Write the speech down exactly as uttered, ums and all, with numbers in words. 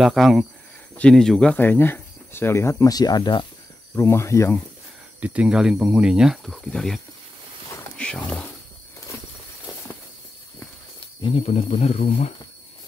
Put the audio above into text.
Belakang sini juga kayaknya saya lihat masih ada rumah yang ditinggalin penghuninya. Tuh kita lihat. Insya Allah. Ini benar-benar rumah.